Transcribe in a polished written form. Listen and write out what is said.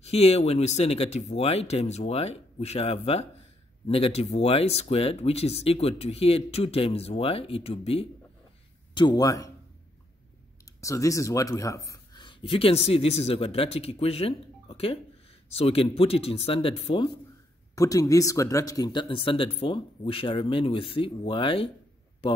Here, when we say negative y times y, we shall have a negative y squared, which is equal to here 2 times y, it will be 2y. So this is what we have. If you can see, this is a quadratic equation, okay? So we can put it in standard form. Putting this quadratic in standard form, we shall remain with the y power